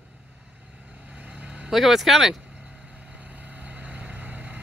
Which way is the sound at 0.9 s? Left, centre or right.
Centre.